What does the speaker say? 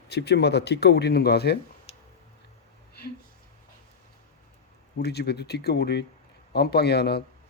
집집마다 뒷거울 있는 거 아세요? 우리 집에도 뒷거울이 안방에 하나,